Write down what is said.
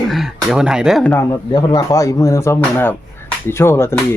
เดี๋ยวเพิ่นให้เด้อพี่น้องเดี๋ยวเพิ่นว่าขออีกมือหนึงสองมือนะครับสิโชว์ลอตเตอรี่